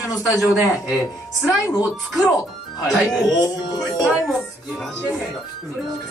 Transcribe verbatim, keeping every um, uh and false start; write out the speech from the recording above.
のスタジオで、えー、スライムを作ろうと。はい。スライムを作って、それを